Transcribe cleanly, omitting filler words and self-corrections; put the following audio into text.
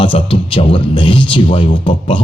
माझा तुमच्यावर लई जीव आहे हो पप्पा.